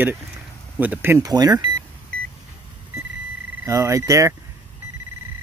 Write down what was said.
Get it with the pinpointer. Oh, right there.